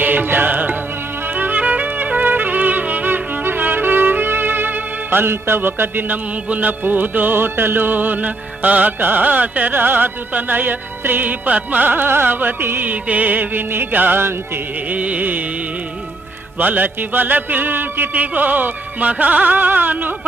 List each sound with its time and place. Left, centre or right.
0.0 s music: right
5.2 s music: right
12.8 s music: right
14.8 s carnatic music: right
16.6 s music: right